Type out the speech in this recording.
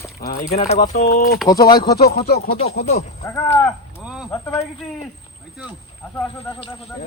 এখানে একটা গর্ত। খোঁচো ভাই, খোঁচো খোঁচো খোঁচো খোঁচো। কাকা, গর্ত পাই গেছি। আসো আসো, দেখো দেখো দেখো।